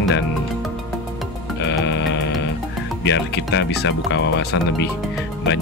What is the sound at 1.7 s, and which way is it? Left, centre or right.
Music, left.